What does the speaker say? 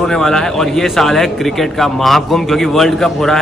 होने वाला है और ये साल है क्रिकेट का महाकुंभ, क्योंकि वर्ल्ड कप हो रहा।